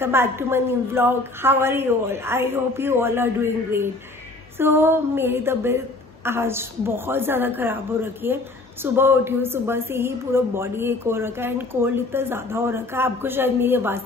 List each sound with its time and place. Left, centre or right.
0.0 s a woman's voice: centre